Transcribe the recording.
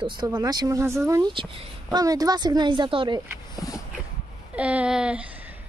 Tu 112 można zadzwonić. Mamy dwa sygnalizatory.